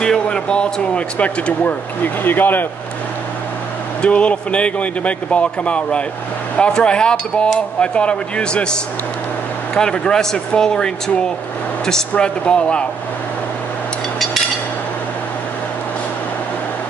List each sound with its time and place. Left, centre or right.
0.0 s speech: centre; by 2.6 s left
4.0 s speech: left
9.8 s speech: centre
12.2 s speech: centre